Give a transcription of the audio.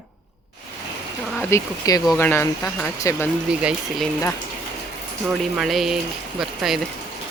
ಆದಿಕುಕ್ಕೆಗೆ ಹೋಗೋಣ ಅಂತ ಆಚೆ ಬಂದ್ವಿ ಗೈಸ್. ಇಲ್ಲಿಂದ ನೋಡಿ, ಮಳೆ ಹೇಗೆ ಬರ್ತಾ ಇದೆ.